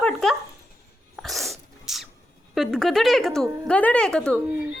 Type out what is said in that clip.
फटका. गदडी आहे का तू? गदडी आहे का तू?